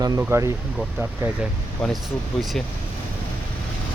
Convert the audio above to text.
অন্যান্য গাড়ি গর্তে আটকায় যায়, পানির স্রোত বইছে।